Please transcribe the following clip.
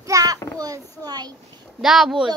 That was like That was.